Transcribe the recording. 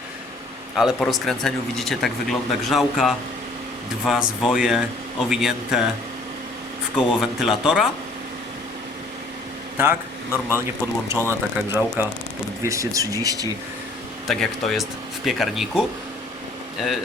Ale po rozkręceniu widzicie, tak wygląda grzałka. Dwa zwoje owinięte w koło wentylatora. Tak, normalnie podłączona taka grzałka pod 230, tak jak to jest w piekarniku.